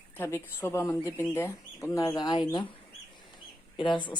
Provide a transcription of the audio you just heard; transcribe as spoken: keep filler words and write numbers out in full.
Tabii ki sobamın dibinde bunlar da aynı. Biraz.